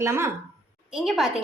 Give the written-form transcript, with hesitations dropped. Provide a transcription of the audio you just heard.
இல்லாமா? இங்கே பார்த்தீங்கன்னா.